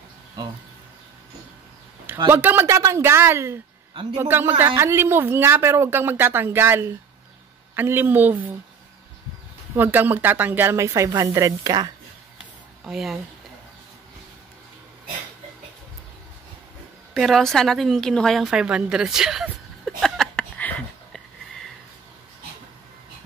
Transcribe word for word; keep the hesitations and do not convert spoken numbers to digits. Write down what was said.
Oh. Huwag kang magtatanggal. Huwag kang magta- Unli move nga, pero huwag kang magtatanggal. Unli move. Huwag kang magtatanggal, may five hundred ka. O, yan. Pero saan natin kinuha yung five hundred?